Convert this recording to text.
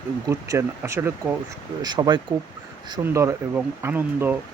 ঘুরছেন। আসলে সবাই খুব সুন্দর এবং আনন্দ।